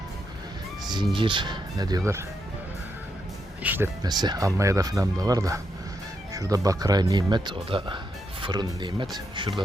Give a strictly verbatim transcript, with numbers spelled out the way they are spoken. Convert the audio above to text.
Zincir ne diyorlar? İşletmesi Almanya'da falan da var da. Şurada Bakıray Nimet, o da fırın Nimet. Şurada.